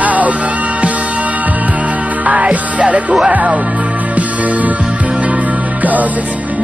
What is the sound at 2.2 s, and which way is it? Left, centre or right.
Music, right.